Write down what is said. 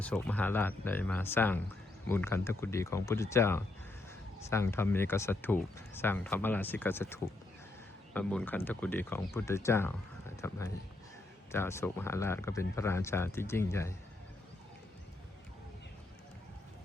โศกมหาราชได้มาสร้างมูลคันธกุฎีของพุทธเจ้า สร้างธรรมเมกสถูป สร้างธรรมราชิกสถูป มามูลคันธกุฎีของพุทธเจ้าทำให้ เจ้าโศกมหาราชก็เป็นพระราชาที่ยิ่งใหญ่